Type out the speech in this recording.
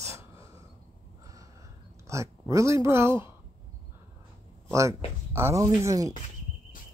Like, really, bro? Like, I don't even.